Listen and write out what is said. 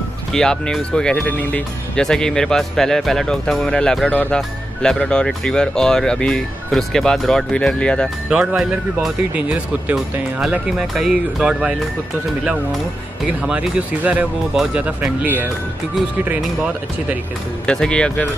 कि आपने उसको कैसे ट्रेनिंग दी। जैसा कि मेरे पास पहला डॉग था वो मेरा लैब्राडोर था, लैब्राडोर रिट्रीवर, और अभी फिर उसके बाद रॉटवीलर लिया था। रॉटवाइलर भी बहुत ही डेंजरस कुत्ते होते हैं। हालांकि मैं कई रॉटवाइलर कुत्तों से मिला हुआ हूँ, लेकिन हमारी जो सीज़र है वो बहुत ज़्यादा फ्रेंडली है क्योंकि उसकी ट्रेनिंग बहुत अच्छी तरीके से हुई। जैसे कि अगर